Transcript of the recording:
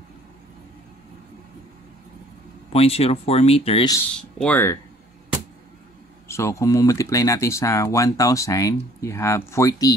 0.04 meters or, so kung multiply natin sa 1,000, you have 40.